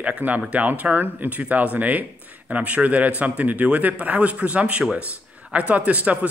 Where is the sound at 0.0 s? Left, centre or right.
Right.